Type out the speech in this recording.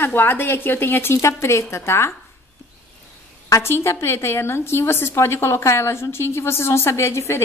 Aguada e aqui eu tenho a tinta preta, tá? A tinta preta e a nanquim, vocês podem colocar ela juntinho que vocês vão saber a diferença.